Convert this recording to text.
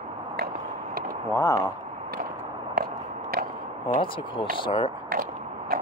Wow. Well, that's a cool start.